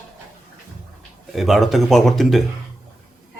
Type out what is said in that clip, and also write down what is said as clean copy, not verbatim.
এই 12টা থেকে পরপর 3টে।